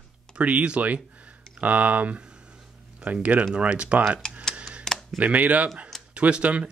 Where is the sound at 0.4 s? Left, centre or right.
Right.